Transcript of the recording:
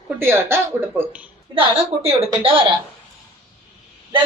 കുട്ടികളുടെ ഉടുപ്പ്. ഇതാണ് കുട്ടി ഉടുപ്പിന്റെ വര.